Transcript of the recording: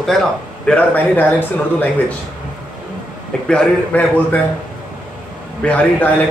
होता है ना, there are many dialects in Urdu language. एक बिहारी में बोलते हैं, बिहारी डायलेक्ट।